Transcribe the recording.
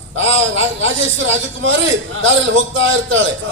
ಆ ರಾಜೇಶ್ವರಿ ರಾಜಕುಮಾರಿ ದಾರಿಯಲ್ಲಿ ಹೋಗ್ತಾ ಇರ್ತಾಳೆ.